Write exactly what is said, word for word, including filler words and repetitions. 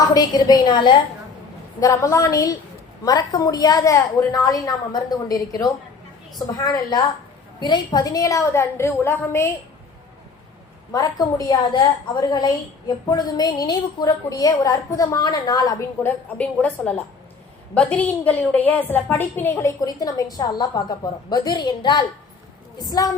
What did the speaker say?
அல்லாஹுடைய கிருபையினால இந்த ரமலானில் மறக்க முடியாத ஒரு நாளில் நாம் அமர்ந்து கொண்டிருக்கிறோம். சுப்ஹானல்லாஹ், பிறை பதினேழாவது அன்று உலகமே மறக்க முடியாத, அவர்களை எப்பொழுதுமே நினைவு கூறக்கூடிய ஒரு அற்புதமான நாள் அப்படின்னு கூட அப்படின்னு கூட சொல்லலாம். பத்ரீன்களுடைய சில படிப்பினைகளை குறித்து நம்ம இன்ஷா அல்லாஹ் பார்க்க போறோம். பத்ர் என்றால் இஸ்லாம்.